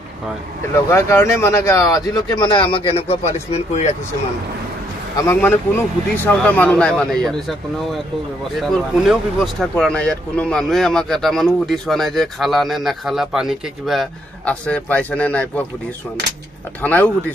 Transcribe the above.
হয়। লগাৰ কাৰণে মানে আজিলৈকে মানে আমাক এনেকুৱা পানিছমেণ্ট কৰি ৰাখিছে। মানে আমাক মানে কোনো সুধি চাওঁতা মানুহ নাই। মানে ইয়াত পুলিচে কোনেও একো ব্যৱস্থা লোৱা নাই। কোনেও ব্যৱস্থা কৰা নাই। ইয়াত কোনো মানুহে আমাক এটা মানুহ সুধি চোৱা নাই যে খালা নে নাখালা, পানীকে কিবা আছে পাইছে নে নাই পোৱা সুধি চোৱা নাই। আৰু থানায়ো সুধি।